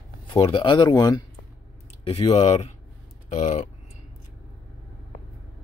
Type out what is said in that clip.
For the other one, if you are